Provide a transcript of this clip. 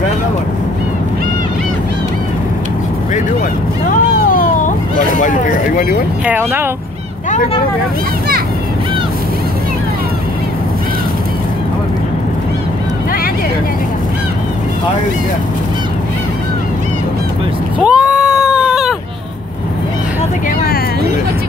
Grab another one. Wait, do one. No. Why you pick? You want to do one? Hell no. No, no, no, no. No, Andrew, Andrew, Andrew. Yeah. Whoa! That's a good one.